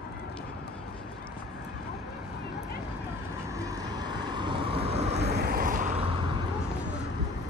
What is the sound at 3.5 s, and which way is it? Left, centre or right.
Vehicle, centre.